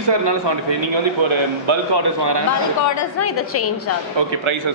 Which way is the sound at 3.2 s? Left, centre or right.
Left.